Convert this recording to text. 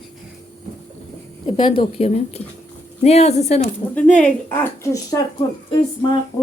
Ben de okuyamıyorum ki. Ne yazdın sen oku. Burada ne? Akışakun, ısma.